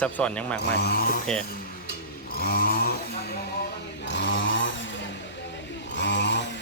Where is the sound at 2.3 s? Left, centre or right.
Left.